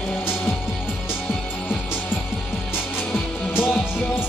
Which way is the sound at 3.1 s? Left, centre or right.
Left.